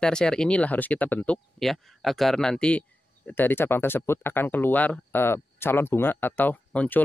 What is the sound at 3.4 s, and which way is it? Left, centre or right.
Speech, left.